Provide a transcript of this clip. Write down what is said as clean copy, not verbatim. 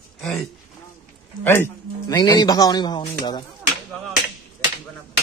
नहीं नहीं नहीं, भगाओ नहीं, भगाओ नहीं दादा।